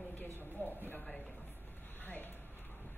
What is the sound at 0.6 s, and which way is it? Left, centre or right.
Speech, left.